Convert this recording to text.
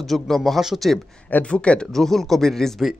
যুগ্ম মহাসচিব অ্যাডভোকেট রুহুল কবির রিজভী।